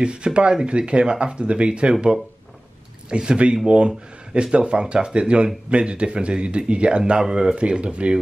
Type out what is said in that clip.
It's surprising because it came out after the V2, but it's the V1. It's still fantastic. The only major difference is you get a narrower field of view.